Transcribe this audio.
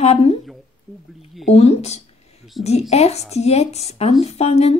Haben und die erst jetzt anfangen.